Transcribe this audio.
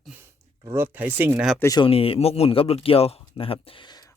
รถไถซิ่งนะครับ แต่ช่วงนี้มกมุ่นกับรถเกี่ยวนะครับ